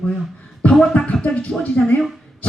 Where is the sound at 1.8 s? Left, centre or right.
Left.